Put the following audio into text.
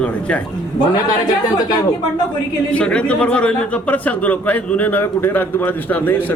लढायचे आहे. जुन्या कार्यकर्त्यांचं काय भाऊ? बंडखोरी केलेली सगळ्यांचं बरोबर होईल. तर परत सांगतो ना, काही जुने नवे कुठे राग तुम्हाला दिसणार नाही.